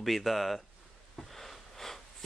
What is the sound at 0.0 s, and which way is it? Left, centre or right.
Speech, centre.